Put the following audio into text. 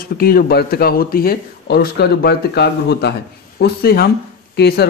की जो वर्तिका होती है और उसका जो वर्तिकाग्र होता है उससे हम केसर।